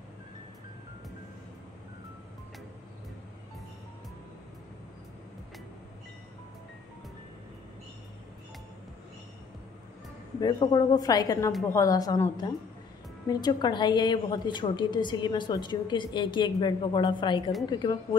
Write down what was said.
Bread पकौड़ों को fry करना बहुत आसान होता है। मेरी जो कढ़ाई है ये बहुत ही छोटी है, तो इसीलिए मैं सोच रही हूँ कि एक ही एक ब्रेड पकौड़ा फ्राई करूँ, क्योंकि मैं पूरे।